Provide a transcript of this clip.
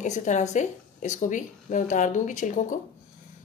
इसी तरह से इसको भी मैं उतार दूंगी छिलकों को।